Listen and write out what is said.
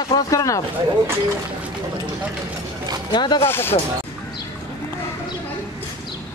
Cross करो ना आप, यहाँ तक आ सकते हो।